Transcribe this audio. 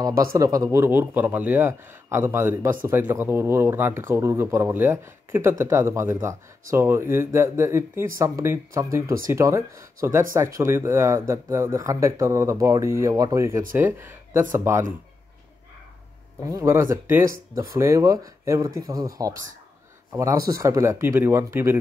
நம்ம பஸ்ஸில் உட்காந்து ஊருக்கு போகிறோம் இல்லையா, அது மாதிரி பஸ் ஃப்ளைட்டில் உட்காந்து ஒரு நாட்டுக்கு ஒரு ஊருக்கு போகிறோம் இல்லையா, கிட்டத்தட்ட அது மாதிரி தான். So it needs something to sit on it. So that's actually the conductor or the body, whatever you can say, that's a barley. Whereas the taste, the flavor, everything comes with hops. நம்ம நரசுஸ் காப்பியில் பீபெரி 1, பீபெரி.